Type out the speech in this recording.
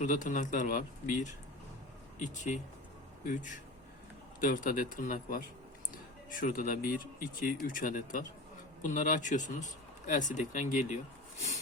Burada tırnaklar var. 1, 2, 3, 4 adet tırnak var. Şurada da 1, 2, 3 adet var. Bunları açıyorsunuz. LCD ekran geliyor.